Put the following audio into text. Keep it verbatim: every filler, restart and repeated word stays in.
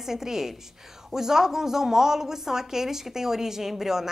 Entre eles. Os órgãos homólogos são aqueles que têm origem embrionária.